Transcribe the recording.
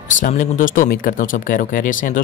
अस्सलाम वालेकुम दोस्तों, उम्मीद करता हूँ सब खैर खैरियत से हैं।